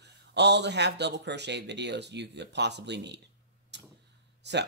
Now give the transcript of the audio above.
All the half double crochet videos you could possibly need. So,